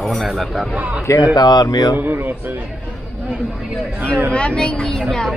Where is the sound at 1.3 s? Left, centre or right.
Left.